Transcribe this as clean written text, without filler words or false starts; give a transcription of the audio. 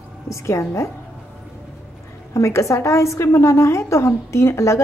इसके अंदर हमें cassata ice cream बनाना है तो हम 3 अलग